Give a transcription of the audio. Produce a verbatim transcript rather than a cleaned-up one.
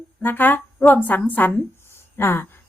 นะคะ ร่วมสังสรรค์ อ่า